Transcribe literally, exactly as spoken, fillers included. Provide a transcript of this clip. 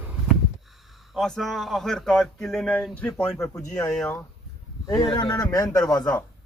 असां आखिरकार किले ने एंट्री पॉइंट पर पुज्जी आए हां। एह् है उन्होंने मेन दरवाज़ा।